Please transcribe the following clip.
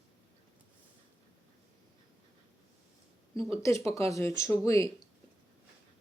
Ну, теж показують, що ви.